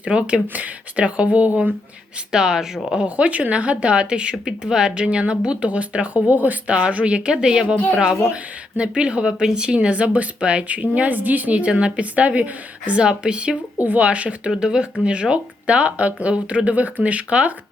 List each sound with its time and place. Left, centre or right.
0.0 s a woman's voice: right
0.4 s speech: right
0.9 s a woman's voice: right
2.3 s speech: centre
3.5 s a woman's voice: right; by 4.9 s centre
4.9 s a woman's voice: right
6.7 s a woman's voice: right
13.0 s a woman's voice: right
13.8 s a woman's voice: right
14.5 s a woman's voice: centre